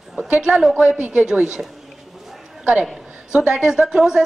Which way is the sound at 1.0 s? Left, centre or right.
Right.